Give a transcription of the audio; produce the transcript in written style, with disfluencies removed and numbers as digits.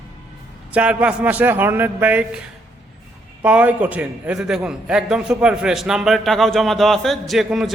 4-5 মাসে Hornet bike পাওয়াই কঠিন। এই যে দেখুন, একদম সুপার ফ্রেশ, নাম্বারের টাকাও জমা দেওয়া আছে, যে কোনো।